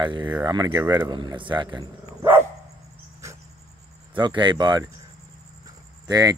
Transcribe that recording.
Guys are here. I'm gonna get rid of them in a second. It's okay, bud. They ain't.